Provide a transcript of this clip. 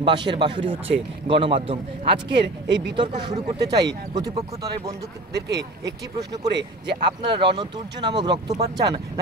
বাঁশের বাঁশুরি হচ্ছে গণমাধ্যম। আজকের এই বিতর্ক শুরু করতে চাই প্রতিপক্ষ দলের বন্ধুদেরকে একটি প্রশ্ন করে যে আপনারা রণতুর্য নামক রক্তপাত চান?